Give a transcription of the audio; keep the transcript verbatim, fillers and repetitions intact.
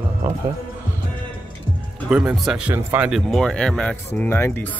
Okay. Women's section, finding more Air Max ninety.